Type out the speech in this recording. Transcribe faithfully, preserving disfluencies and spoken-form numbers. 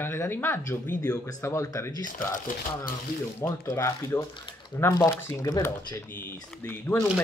Canale Danimaggio, video questa volta registrato, un video molto rapido, un unboxing veloce di, di due numeri.